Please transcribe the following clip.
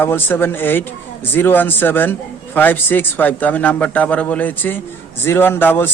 778017 565। তো আমি নাম্বারটা আবারও বলেছি, 01।